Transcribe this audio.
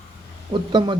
ಉತ್ತಮ.